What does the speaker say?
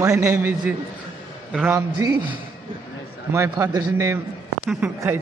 My name is Ramji. My father's name.